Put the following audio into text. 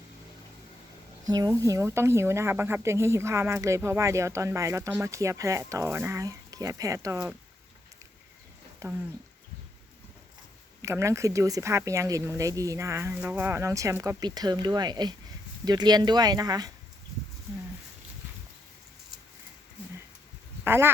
หิวหิวต้องหิวนะคะ บังคับตัวเองให้หิวข้าวมากเลย เพราะว่าเดี๋ยวตอนบ่ายเราต้องมาเคลียร์แพะต่อนะคะ เคลียร์แพะต่อ ต้อง กำลังคืนอยู่สิพาไปยังเหรียญมึงได้ดีนะคะ แล้วก็น้องแชมป์ก็ปิดเทอมด้วย เอ้ยหยุดเรียนด้วยนะคะ ไปละ